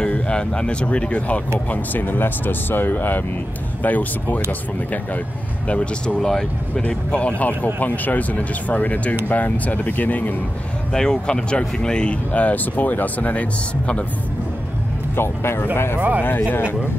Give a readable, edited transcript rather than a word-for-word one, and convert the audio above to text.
And there's a really good hardcore punk scene in Leicester, so they all supported us from the get-go. They were just all like, they put on hardcore punk shows and then just throw in a doom band at the beginning, and they all kind of jokingly supported us, and then it's kind of got better and better from there, yeah.